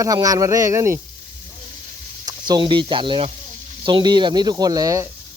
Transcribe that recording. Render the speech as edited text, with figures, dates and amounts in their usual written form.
ทำงานวันแรกนะนี่ ทรงดีจัดเลยเนาะ ทรงดีแบบนี้ทุกคนเลย